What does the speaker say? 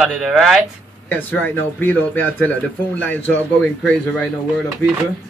Right? Yes, right now, Peel up, me I tell you, the phone lines are going crazy right now, world of people.